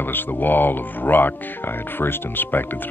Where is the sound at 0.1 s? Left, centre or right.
Left.